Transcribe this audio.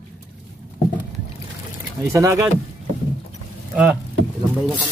May isa na agad. Ah. Ilang ba yung